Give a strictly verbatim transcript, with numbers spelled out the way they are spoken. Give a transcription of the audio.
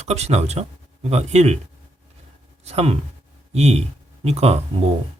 값이 나오죠. 그러니까 일, 삼, 이, 그러니까 뭐.